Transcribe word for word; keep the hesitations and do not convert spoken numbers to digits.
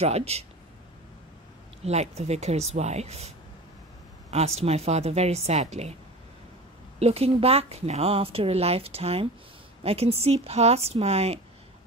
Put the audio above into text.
Drudge? Like the vicar's wife? Asked my father very sadly. Looking back now after a lifetime, I can see past my